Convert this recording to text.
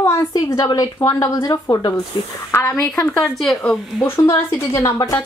01688100433। আর আমি এখানকার যে বসুন্ধরা সিটির যে নাম্বারটা।